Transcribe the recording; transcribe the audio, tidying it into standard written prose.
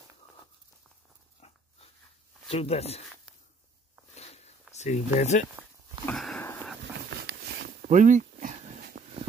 Do this. See, that's it. Oui.